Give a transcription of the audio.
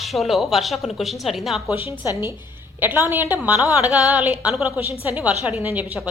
షోలో వర్ష కొన్ని క్వశ్చన్స్ అడిగింది. ఆ క్వశ్చన్స్ అన్ని ఎట్లా ఉన్నాయంటే మనం అడగాలి అనుకున్న క్వశ్చన్స్ అన్ని వర్ష అడిగిందని చెప్పి చెప్పొచ్చు.